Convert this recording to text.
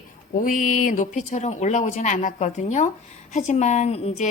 오이 높이처럼 올라오지는 않았거든요. 하지만 이제